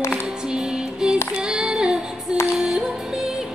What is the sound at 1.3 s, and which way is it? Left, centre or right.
Female singing, centre.